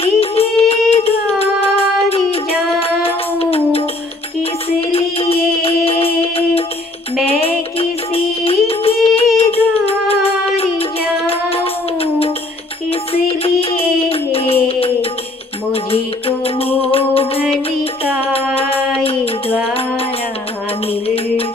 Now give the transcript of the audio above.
के द्वार जाऊं किस लिए, मैं किसी के द्वार जाऊं किस लिए, मुझको मोहन का ये द्वारा मिल।